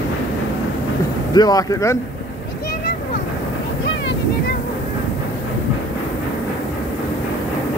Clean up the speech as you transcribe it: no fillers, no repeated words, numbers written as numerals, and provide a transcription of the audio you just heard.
Do you like it then? Is there another one? Yeah, there's another one.